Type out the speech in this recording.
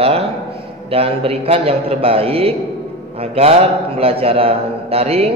Dan berikan yang terbaik agar pembelajaran daring.